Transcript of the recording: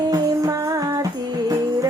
માટી.